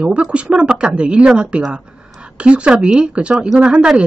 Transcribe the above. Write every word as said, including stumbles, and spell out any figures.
오백구십만 원밖에 안 돼요. 일 년 학비가. 기숙사비, 그죠? 이거는 한 달이겠죠.